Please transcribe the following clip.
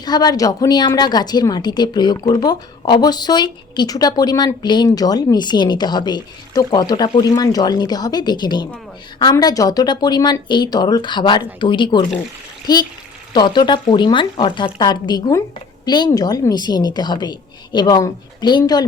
খাবার যখনই আমরা গাছের মাটিতে প্রয়োগ করব, অবশ্যই কিছুটা পরিমাণ প্লেন জল মিশিয়ে নিতে হবে। তো কতটা পরিমাণ জল নিতে হবে দেখে নিন। আমরা যতটা পরিমাণ এই তরল খাবার তৈরি করব, ঠিক ততটা পরিমাণ, অর্থাৎ তার দ্বিগুণ প্লেন জল মিশিয়ে নিতে হবে এবং প্লেন জল।